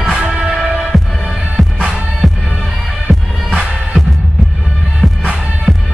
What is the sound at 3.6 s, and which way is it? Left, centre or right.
Music, centre.